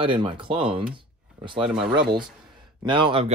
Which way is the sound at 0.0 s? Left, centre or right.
Centre.